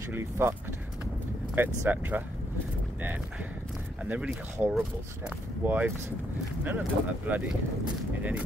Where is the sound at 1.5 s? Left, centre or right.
Right.